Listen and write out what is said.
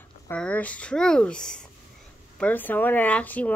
First truce. First someone that actually